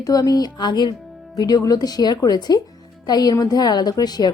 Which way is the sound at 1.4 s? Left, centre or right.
Left.